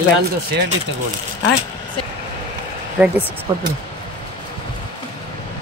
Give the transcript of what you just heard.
ಸೇಟಿ ತಗೊಳ್ಳಿ. 26 ಕೊಟ್ಬಿಡಿ.